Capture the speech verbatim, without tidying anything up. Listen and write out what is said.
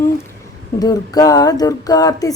Durga దుర్గార్తి.